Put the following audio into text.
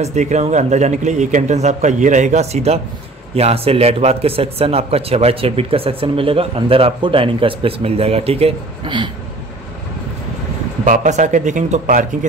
देख रहे होंगे अंदर जाने के लिए एक एंट्रेंस आपका ये रहेगा सीधा, यहाँ से लेट बाथ के सेक्शन आपका 6 बाय 6 फीट का सेक्शन मिलेगा, अंदर आपको डाइनिंग का स्पेस मिल जाएगा, ठीक है। वापस आकर देखेंगे तो पार्किंग के।